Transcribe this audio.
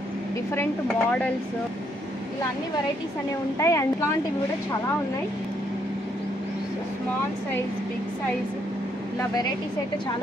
Different models, ఇలా అన్ని varieties అనేవి ఉంటాయి. అండ్ ఇట్లాంటివి కూడా చాలా ఉన్నాయి. Small size, big size, ఇలా వెరైటీస్ అయితే చాలా.